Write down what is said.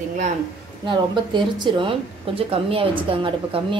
சரிங்களா? நான் ரொம்ப தெரிச்சிரும், கொஞ்சம் கம்மியாக வச்சுக்கோங்க. அடுப்பு கம்மியாக.